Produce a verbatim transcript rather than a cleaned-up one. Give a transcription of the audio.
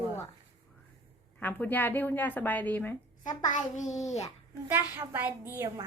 ถามคุณย่าดิคุณย่าสบายดีไหม สบายดีอ่ะ ได้สบายดีไหม